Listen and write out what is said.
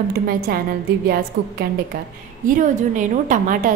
Welcome to my channel Divya's cook and decor. ఈరోజు నేను టమాటా